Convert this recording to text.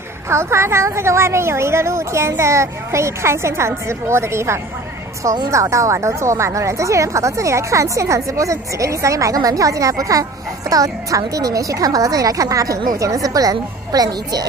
好夸张！这个外面有一个露天的可以看现场直播的地方，从早到晚都坐满了人。这些人跑到这里来看现场直播是几个意思啊？你买个门票进来不看，不到场地里面去看，跑到这里来看大屏幕，简直是不能理解。